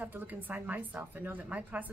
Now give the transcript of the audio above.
Have to look inside myself and know that my process.